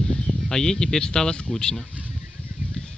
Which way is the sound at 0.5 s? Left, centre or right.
Centre.